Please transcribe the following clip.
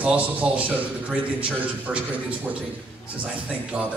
Apostle Paul showed to the Corinthian church in 1 Corinthians 14. Says, I thank God that